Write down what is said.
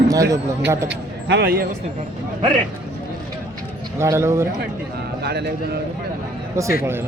नाही झोपलं घाटात. गाड्याला वगैरे गाड्याला एक दोन वेळा. कसं आहे पळायला?